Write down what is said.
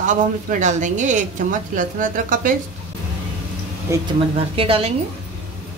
अब हम इसमें डाल देंगे 1 चम्मच लहसुन अदरक का पेस्ट, 1 चम्मच भर के डालेंगे।